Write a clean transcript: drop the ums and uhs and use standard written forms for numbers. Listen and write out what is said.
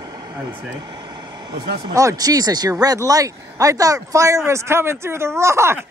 I would say. Well, it's not so much. Oh, Jesus, your red light. I thought fire was coming through the rock.